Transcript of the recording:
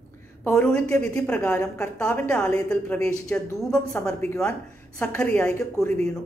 പൗരോഹിത്യ വിധി പ്രകാരം കർത്താവിന്റെ ആലയത്തിൽ പ്രവേശിച്ച് ധൂപം സമർപ്പിക്കുവാൻ സഖറിയായ്ക്ക് കുറി വീണു.